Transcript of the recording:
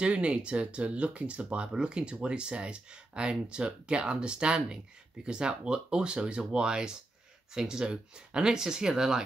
Do need to look into the Bible, look into what it says, and to get understanding, because that also is a wise thing to do. And it says here they're like